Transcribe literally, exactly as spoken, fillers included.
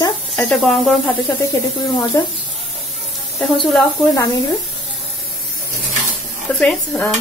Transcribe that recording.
এটা গরম গরম ভাতের সাথে খেতে খুবই মজা। এখন চুলা অফ করে নামিয়ে দিল। তো ফ্রেন্ডস।